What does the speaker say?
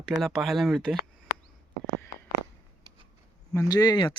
आपल्याला पाहायला मिळते. म्हणजे याचा.